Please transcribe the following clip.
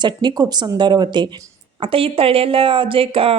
चटणी खूप सुंदर होते. आता ही तळलेलं जे.